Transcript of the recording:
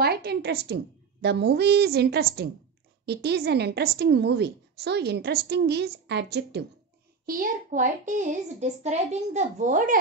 Quite interesting. The movie is interesting. It is an interesting movie. So interesting is adjective. Here quite is describing the word.